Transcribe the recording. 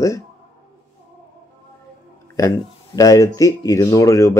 2200 രൂപ.